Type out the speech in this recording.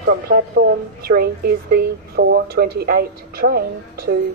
From platform 3 is the 4:28 train to